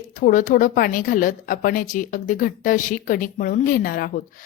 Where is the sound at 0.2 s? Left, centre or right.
Left.